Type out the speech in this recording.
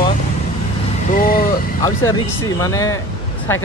To abisa riksi mane.